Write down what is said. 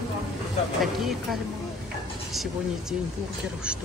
Такие кальмары. Сегодня день бургеров, что